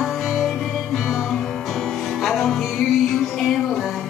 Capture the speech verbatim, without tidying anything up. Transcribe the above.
And wrong. I don't hear you analyze.